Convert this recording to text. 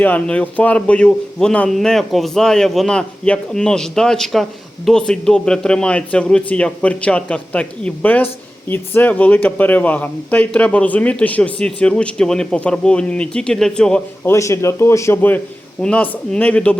Спеціальною фарбою, вона не ковзає, вона як наждачка, досить добре тримається в руці як в перчатках, так і без. І це велика перевага. Та й треба розуміти, що всі ці ручки, вони пофарбовані не тільки для цього, але ще для того, щоб у нас не відображалося.